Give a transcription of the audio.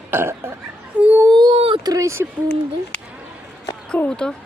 О, 3 секунди. Круто.